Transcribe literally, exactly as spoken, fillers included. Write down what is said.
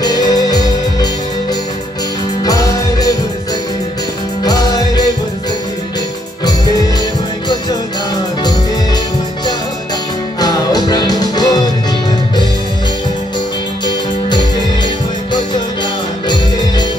हाय रे मोर संगी रे, हाय रे मोर संगी रे, तोके मैं खोजना, तोके मैं चाहना, आओ प्रभु मोर जीवन में। तोके मैं खोजना, तोके।